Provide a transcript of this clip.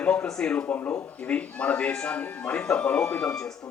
Democracy రూపంలో ఇది మన దేశాన్ని మరింత బలోపేతం చేస్తుంది.